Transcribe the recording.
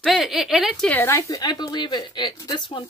But it did. I believe this one.